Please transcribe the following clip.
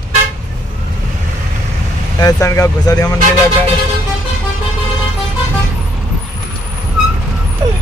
ऐसा का घुसा दिया मन में जाकर।